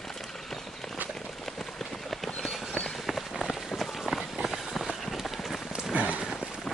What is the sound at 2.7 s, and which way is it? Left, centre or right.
Run, left.